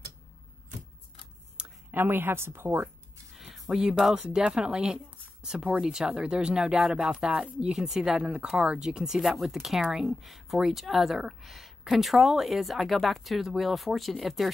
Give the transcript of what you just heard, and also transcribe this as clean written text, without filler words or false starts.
And we have support. Well, you both definitely support each other. There's no doubt about that. You can see that in the cards. You can see that with the caring for each other. Control is, I go back to the Wheel of Fortune. If there's